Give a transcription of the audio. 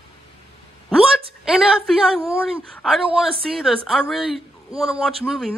What? An FBI warning? I don't want to see this. I really want to watch a movie.